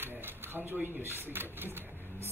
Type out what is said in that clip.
ね、感情移入しすぎちゃってですね。